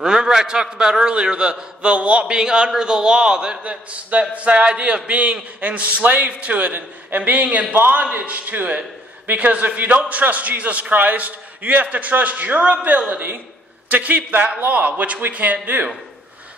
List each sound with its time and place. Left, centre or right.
0.0 s a man's voice: centre
2.3 s a man's voice: right
3.6 s a man's voice: right
7.7 s a man's voice: right
8.1 s a man's voice: right